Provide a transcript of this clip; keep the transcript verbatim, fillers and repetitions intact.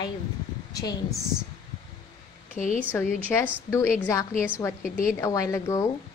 Chains. Okay, so you just do exactly as what you did a while ago.